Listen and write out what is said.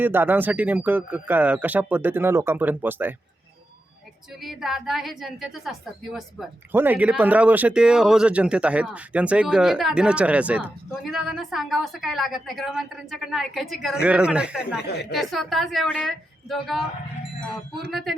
दादांसाठी नेमकं कशा पद्धतीनं लोकांपर्यंत पोहोचताय? ॲक्च्युली दादा हे जनतेतच असतात दिवसभर. हो नाही, गेले 15 वर्ष ते रोजच जनतेत आहेत. त्यांचं एक दिनचर्याच आहेत. दोन्ही दादांना सांगावं असं काही लागत नाही, गृहमंत्र्यांच्याकडनं ऐकायची गरज नाही पडत त्यांना. ते स्वतःच एवढे दोघं पूर्ण त्यांनी.